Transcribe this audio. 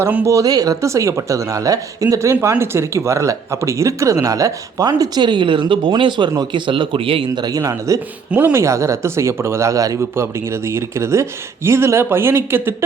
வரும்போதே ரத்து செய்யப்பட்டதுனால இந்த ட்ரெயின் பாண்டிச்சேரிக்கு வரல. அப்படி இருக்கிறதுனால பாண்டிச்சேரியிலிருந்து புவனேஸ்வர் நோக்கி செல்லக்கூடிய இந்த ரயிலானது முழுமையாக ரத்து செய்யப்படுவதாக அறிவிப்பு அப்படிங்கிறது இருக்கிறது. இதில் பயணிக்க